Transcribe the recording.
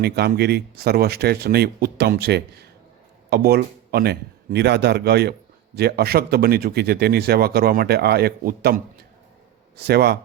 કામગીરી સર્વશ્રેષ્ઠ નહીં, ઉત્તમ છે. અબોલ અને નિરાધાર ગાય જે અશક્ત બની ચૂકી છે તેની સેવા કરવા માટે આ એક ઉત્તમ સેવા.